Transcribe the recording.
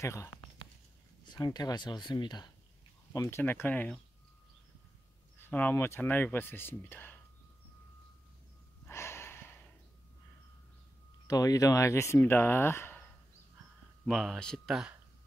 상태가 좋습니다. 엄청나게 크네요. 소나무 잔나비 버섯입니다. 또 이동하겠습니다. 멋있다.